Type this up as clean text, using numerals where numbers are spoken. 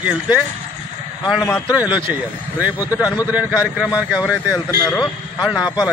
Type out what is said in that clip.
వెళ్తే వాళ్ళని మాత్రం ఎలో చేయాలి. రేపొద్దుట అనుమతి లేని కార్యక్రమానికి ఎవరైతే వెళ్తున్నారో వాళ్ళని ఆపాలి.